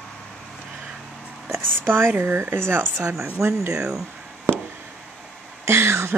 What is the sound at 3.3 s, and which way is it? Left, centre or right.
Speech, right.